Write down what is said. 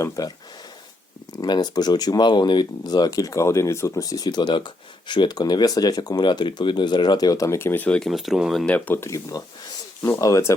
У мене споживачів мало, вони за кілька годин відсутності світла так швидко не висадять акумулятор, відповідно, заряджати його там якимись великими струмами не потрібно. Ну, але це